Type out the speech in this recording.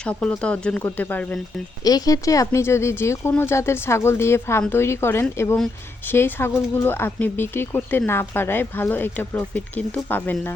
সফলতা অর্জন করতে পারবেন। এক্ষেত্রে আপনি যদি যে কোনো জাতের ছাগল দিয়ে ফার্ম তৈরি করেন এবং সেই ছাগলগুলো আপনি বিক্রি করতে না পারায় ভালো একটা প্রফিট কিন্তু পাবেন না।